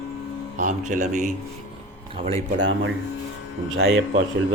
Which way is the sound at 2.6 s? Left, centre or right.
Right.